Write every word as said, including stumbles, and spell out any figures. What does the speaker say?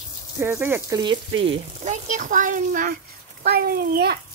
เธอก็อย่ากรี๊ดสิ เมื่อกี้ควายมันมาควายมันอย่างเงี้ย